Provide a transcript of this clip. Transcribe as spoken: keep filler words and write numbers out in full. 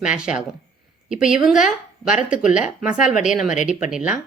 Smash ஆகும். இப்போ இவங்க வரத்துக்குள்ளே மசால் வடையை நம்ம ரெடி பண்ணிடலாம்.